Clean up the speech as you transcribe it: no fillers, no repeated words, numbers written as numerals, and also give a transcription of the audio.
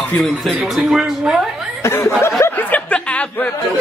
Feeling tickled. Wait, what? He's got the ad lib.